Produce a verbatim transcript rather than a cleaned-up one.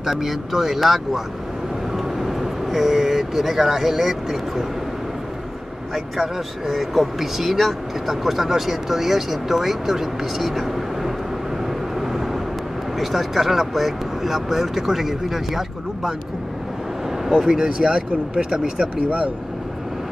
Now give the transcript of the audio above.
Tratamiento del agua, eh, tiene garaje eléctrico. Hay casas eh, con piscina que están costando a ciento diez, ciento veinte o sin piscina. Estas casas la puede, la puede usted conseguir financiadas con un banco o financiadas con un prestamista privado.